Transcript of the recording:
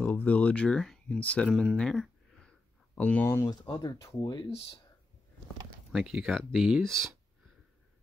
Little villager, you can set him in there, along with other toys. Like you got these.